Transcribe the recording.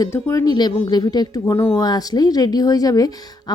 সেদ্ধ করে নিলে এবং গ্রেভিটা একটু ঘন হয়ে আসলেই রেডি হয়ে যাবে।